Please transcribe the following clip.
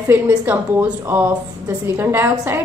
Film is composed of the silicon dioxide.